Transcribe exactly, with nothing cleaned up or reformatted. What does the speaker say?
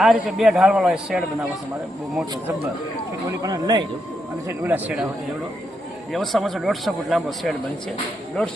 આ રીતે બે ઢાળવાળો શેડ બનાવવો છે મારે, બહુ મોટો જબ્બર. ઓલી પણ લઈ અને છેક ઓલા શેડ આવે એવડો, એ ઓછામાં ઓછો દોઢસો ફૂટ લાંબો શેડ બનશે, દોઢસો.